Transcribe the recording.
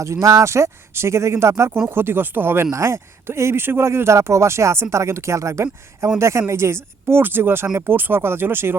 যদি না আসে সেক্ষেত্রে কিন্তু আপনার কোনো ক্ষতিগ্রস্ত হবেন না। হ্যাঁ, তো এই বিষয়গুলো কিন্তু যারা প্রবাসে আছেন তারা কিন্তু খেয়াল রাখবেন। এবং দেখেন এই যে পোর্টস যেগুলো সামনে পোর্টস হওয়ার কথা ছিল সেই।